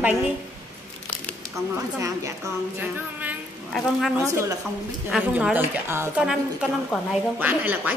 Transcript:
Bánh đi. Con nói sao? Dạ con sao? Dạ con không ăn. À con ăn không? Hồi xưa là không biết. À không nói đâu. Con ăn quả này không? Quả này là quả.